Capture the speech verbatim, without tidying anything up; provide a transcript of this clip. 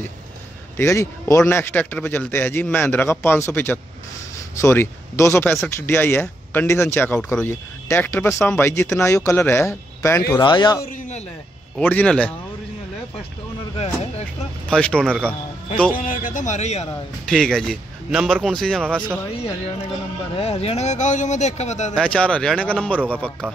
ठीक है जी। और नेक्स्ट ट्रैक्टर पे चलते हैं जी, महिंद्रा का पाँच सौ पचहत्तर सॉरी दो सौ पैंसठ डी आई है। कंडीशन चेकआउट करो जी। ट्रैक्टर पर शाम भाई जितना ये कलर है, पेंट हो रहा है या ओरिजिनल है? ओरिजिनल है, हाँ ओरिजिनल है, फर्स्ट ओनर का है extra. First owner का। तो ओनर का तो हमारे ही आ रहा है। ठीक है जी। नंबर कौन सी जगह का इसका? भाई हरियाणा का नंबर है, हरियाणा का कहो जो मैं देख के बता दूं। एच आर हरियाणा का नंबर होगा पक्का।